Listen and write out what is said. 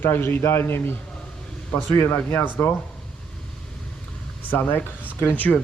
Także idealnie mi pasuje na gniazdo. Sanek. Skręciłem.